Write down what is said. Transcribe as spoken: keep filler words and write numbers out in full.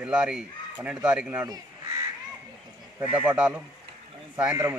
తెల్లారి పన్నెండు తారీఖు నాడు పెద్ద పటాలు, సాయంత్రం.